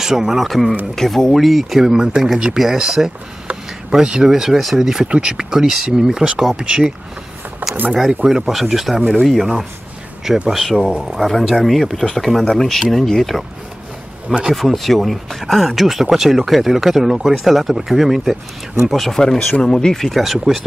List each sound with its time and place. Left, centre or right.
0.0 s speech: centre
5.0 s speech: centre
7.6 s a sound: right
8.3 s speech: centre
14.5 s speech: centre